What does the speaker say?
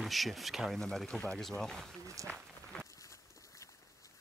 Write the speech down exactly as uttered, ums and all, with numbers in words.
A shift carrying the medical bag as well.